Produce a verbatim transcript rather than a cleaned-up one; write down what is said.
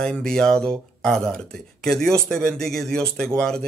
Enviado a darte. Que Dios te bendiga y Dios te guarde.